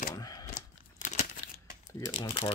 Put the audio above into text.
One. To get one card.